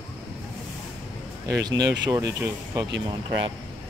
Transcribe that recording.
There's no shortage of Pokemon crap.